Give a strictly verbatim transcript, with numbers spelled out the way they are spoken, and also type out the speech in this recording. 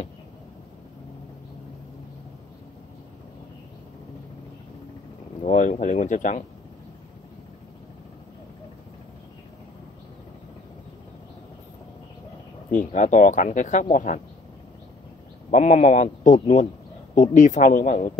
Rồi cũng phải lên con chép trắng. Nhìn cá to cắn cái khác bọt hẳn. Bấm bấm bấm tụt luôn, tụt đi phao luôn các bạn.